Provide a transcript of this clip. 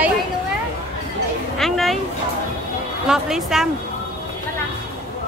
Ăn đi. Một ly sâm.